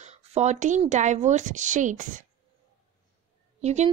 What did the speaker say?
14 diverse shades. You can